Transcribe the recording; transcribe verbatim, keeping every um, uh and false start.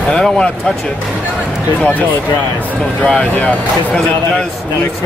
And I don't want to touch it until it dries. Until it dries, yeah. Because it does that lose.